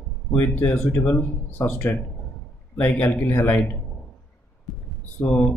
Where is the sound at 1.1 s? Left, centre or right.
Left.